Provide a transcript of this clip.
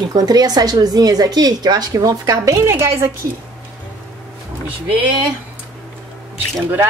Encontrei essas luzinhas aqui, que eu acho que vão ficar bem legais aqui. Vamos ver. Vamos pendurar.